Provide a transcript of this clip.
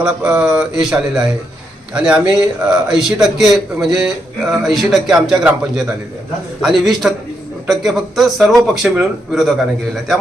यश आलेलं आहे आणि आम्ही 80% म्हणजे 80% आमच्या ग्रामपंचायत आलेले आहे आणि 20% फक्त सर्व पक्ष मिळून विरोधकांना केलेलं आहे. त्यामुळे.